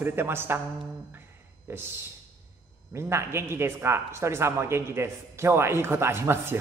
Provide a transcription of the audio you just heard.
れてました。よし。みんな元気ですか？ひとりさんも元気です。今日はいいことありますよ。